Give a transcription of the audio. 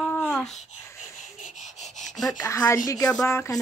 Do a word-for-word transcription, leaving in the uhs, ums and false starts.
Bakka haalli gabaa kana.